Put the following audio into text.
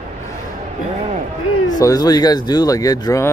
Yeah. So this is what you guys do, like get drunk.